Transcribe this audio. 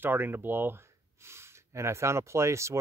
Starting to blow, and I found a place where